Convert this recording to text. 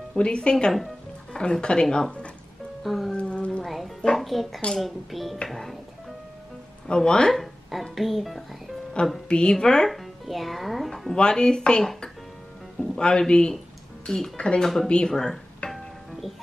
What do you think I'm cutting up? I think you're cutting beaver. A what? A beaver. A beaver? Yeah. Why do you think I would be cutting up a beaver?